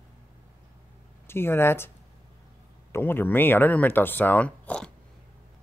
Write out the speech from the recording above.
Do you hear that? Don't look at me. I didn't make that sound.